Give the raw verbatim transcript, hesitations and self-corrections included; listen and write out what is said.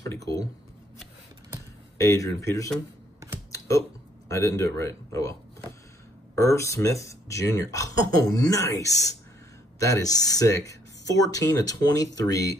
Pretty cool. Adrian Peterson. Oh, I didn't do it right. Oh, well. Irv Smith Junior Oh, nice. That is sick. fourteen of twenty-three.